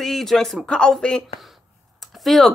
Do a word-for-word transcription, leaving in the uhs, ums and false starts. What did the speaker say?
Drink some coffee. Feel